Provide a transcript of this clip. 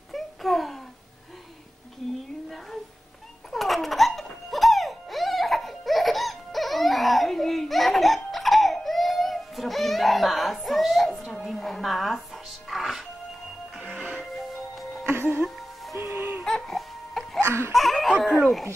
Gimnastyka. Gimnastyka. Ojej, ojej. Zrobimy masaż, zrobimy masaż. Tak lubi.